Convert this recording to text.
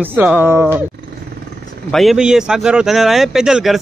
सलाम। भाई अभी ये सागर और धनर आए पैदल घर।